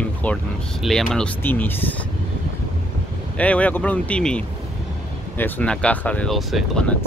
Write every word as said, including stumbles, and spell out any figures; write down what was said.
Hortons. Le llaman los Timmies. Eh, voy a comprar un Timmy. Es una caja de doce donuts.